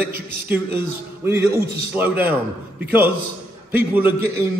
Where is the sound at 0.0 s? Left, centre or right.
Centre.